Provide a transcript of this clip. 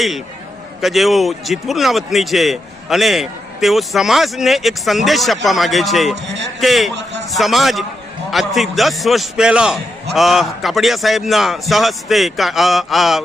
કે જેઓ જીતપુરના વતની છે અને તેઓ સમાજને એક સંદેશ આપવા માગે છે કે સમાજ આજથી 10 વર્ષ પહેલાં કાપડિયા સાહેબના સહસ્તે આ.